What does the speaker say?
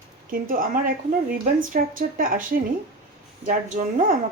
কিন্তু আমার এখনও রিবন স্ট্রাকচারটা আসেনি, যার জন্য আমাকে।